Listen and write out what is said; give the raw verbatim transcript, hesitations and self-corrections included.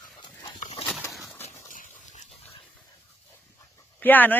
Piano, eh.